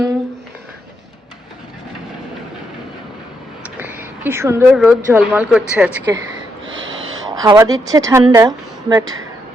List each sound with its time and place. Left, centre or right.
3.8 s a woman's voice: centre
6.7 s a sound: right
7.4 s speech: centre